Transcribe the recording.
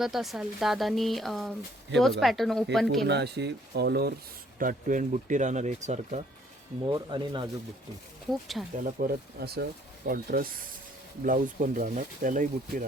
बघत असाल, दादानी तोच हे बघा, हे पॅटर्न ओपन केला. पूर्ण अशी all over start to end बुट्टी राहणार एकसारखा, मोर आणि नाजूक बुट्टी. खूप छान. त्याला परत असं कॉन्ट्रास्ट ब्लाऊज पण राहणार, त्यालाही बुट्टी राहणार.